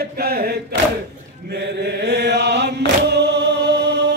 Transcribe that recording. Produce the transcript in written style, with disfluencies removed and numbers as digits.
कह कर मेरे आमो।